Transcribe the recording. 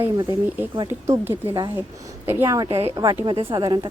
मध्ये मी एक वाटी तूप घेतलेलं आहे. तर या वाटीमध्ये साधारणतः.